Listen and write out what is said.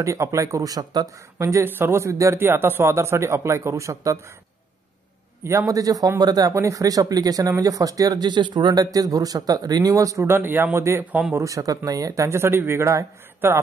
Apply करू शकतात. म्हणजे सर्वच विद्यार्थी आता स्वआधारसाठी अप्लाय करू शकतात. यामध्ये जे फॉर्म भरत आहे आपण, हे फ्रेश अप्लिकेशन आहे, म्हणजे फर्स्ट इयर जे स्टुडंट आहेत तेच भरू शकतात. रिन्युअल स्टुडंट यामध्ये फॉर्म भरू शकत नाही आहे, त्यांच्यासाठी वेगळा आहे. तर.